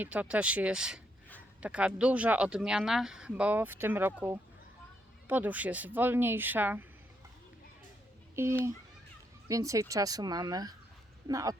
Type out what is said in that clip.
I to też jest taka duża odmiana, bo w tym roku podróż jest wolniejsza i więcej czasu mamy na